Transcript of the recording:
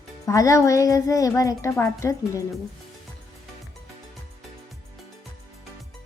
ভাজা হয়ে গেছে, এবার একটা পাত্রে তুলে নেব।